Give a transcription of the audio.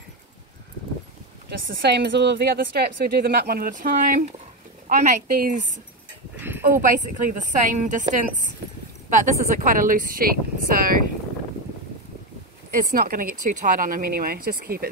Just the same as all of the other straps, we do them up one at a time. I make these all basically the same distance, but this is quite a loose sheet, so it's not going to get too tight on them anyway. Just keep it.